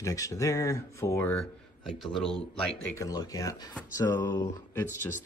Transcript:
Connection to there for like the little light they can look at. So it's just